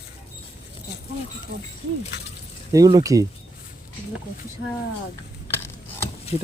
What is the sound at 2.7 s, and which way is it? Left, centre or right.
Speech, centre.